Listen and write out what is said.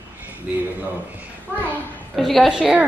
Leave it alone. Why? Because you got to share.